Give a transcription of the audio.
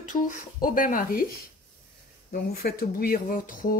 Tout au bain-marie. Donc vous faites bouillir votre eau.